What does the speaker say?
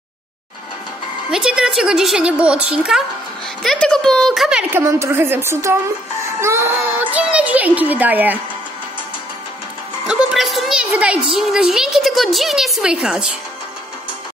Wiecie, dlaczego dzisiaj nie było odcinka? Dlatego, bo kamerkę mam trochę zepsutą. No, dziwne dźwięki wydaje. No po prostu nie wydaje dziwne dźwięki, tylko dziwnie słychać.